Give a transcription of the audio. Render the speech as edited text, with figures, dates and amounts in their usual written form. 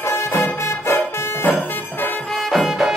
(no speech)